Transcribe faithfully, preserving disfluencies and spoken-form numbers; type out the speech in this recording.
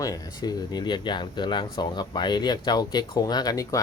ชื่อนี้เรียกยากเหลือเกินร่างสองครับไปเรียกเจ้าเก๊กโคงะกันดีกว่า